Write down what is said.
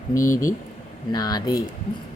మీది నాది.